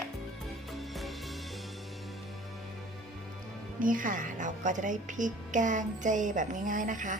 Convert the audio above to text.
นี่ค่ะ เราก็จะได้พริกแกงเจแบบง่ายๆนะคะ